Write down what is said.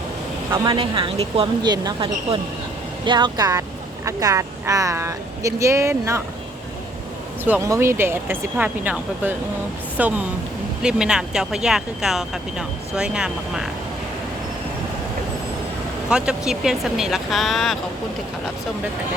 เข้ามาในห้างดีกว่า มันเย็นเนาะค่ะทุกคน เดี๋ยวอากาศเย็นๆ เนาะ ช่วงบ่มีแดดก็สิพาพี่น้องไปเบิ่งชมริมแม่น้ำเจ้าพระยาคือเก่าค่ะพี่น้อง สวยงามมากๆ ขอจบคลิปเพียงส่ำนี้ละค่ะ ขอบคุณที่เข้ารับชมด้วยค่ะ